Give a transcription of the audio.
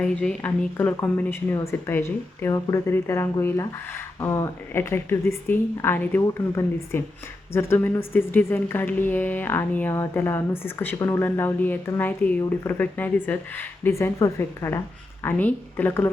पाहिजे आणि colour combination व्यवस्थित पाहिजे, तेव्हा कुठेतरी त्या रांगोळीला ॲट्रॅक्टिव्ह दिसते आणि ते उठून पण दिसते. जर तुम्ही नुसतीच डिझाईन काढली आहे आणि त्याला नुसतीच कशी पण उलन लावली आहे तर नाही, ती एवढी परफेक्ट नाही दिसत. डिझाईन परफेक्ट काढा आणि त्याला कलर.